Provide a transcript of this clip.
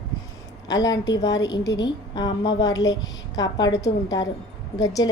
అలాంటి వారి ఇంటిని ఆ అమ్మవార్లే కాపాడుతూ ఉంటారు. గజ్జెల.